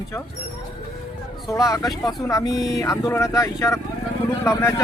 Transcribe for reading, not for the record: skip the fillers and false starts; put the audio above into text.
16 ऑगस्टपासून आम्ही आंदोलनाचा इशारा कुलूप लावण्याच्या.